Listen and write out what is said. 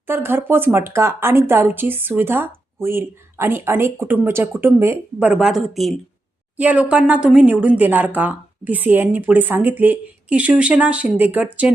तर घरपोच मटका आणि दारूची सुविधा होईल आणि अनेक कुटुंबाच्या कुटुंबे बर्बाद होतील. या लोकांना तुम्ही निवडून देणार का? भिसे यांनी पुढे सांगितले की शिवसेना शिंदे गटचे.